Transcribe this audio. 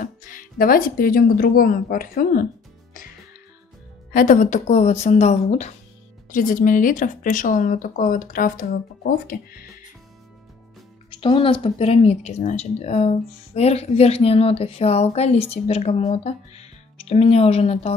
Давайте перейдем к другому парфюму. Это вот такой вот сандалвуд. 30 мл. Пришел он вот такой вот крафтовой упаковке. Что у нас по пирамидке, значит? Верхняя нота фиалка, листья бергамота, что меня уже